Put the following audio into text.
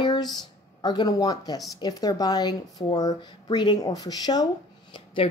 Buyers are going to want this if they're buying for breeding or for show. They're